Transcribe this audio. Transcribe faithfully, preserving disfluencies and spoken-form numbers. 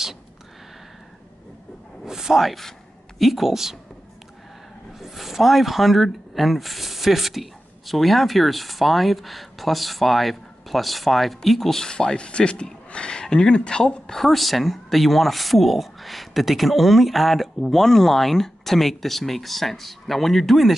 five equals five hundred fifty. So what we have here is five plus five plus five equals five fifty. And you're gonna tell the person that you wanna fool that they can only add one line to make this make sense. Now, when you're doing this,